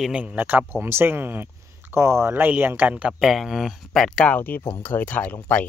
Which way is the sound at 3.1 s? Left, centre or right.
Centre.